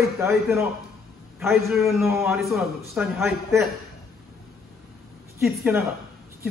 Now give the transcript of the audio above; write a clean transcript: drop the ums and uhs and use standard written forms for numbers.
って相手の体重のありそうな下に入って引きつけながら。